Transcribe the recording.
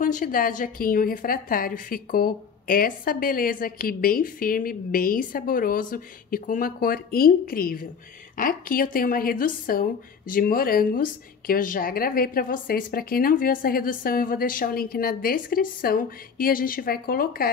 Quantidade aqui em um refratário ficou essa beleza aqui, bem firme, bem saboroso e com uma cor incrível. Aqui eu tenho uma redução de morangos que eu já gravei para vocês. Para quem não viu essa redução, eu vou deixar o link na descrição e a gente vai colocar.